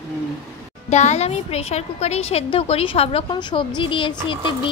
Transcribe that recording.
ডাল আমি প্রেশার কুকারেই সেদ্ধ করি, সব রকম সবজি দিয়েছি, এতে।